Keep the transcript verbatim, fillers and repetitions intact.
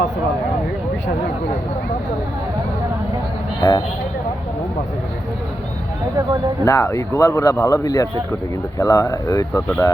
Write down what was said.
হ্যাঁ, না, ওই গোপালপুররা ভালো প্লেয়ার সেট করছে, কিন্তু খেলা ওই ততটা।